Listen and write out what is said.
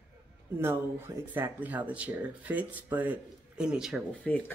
know exactly how the chair fits, but any chair will fit.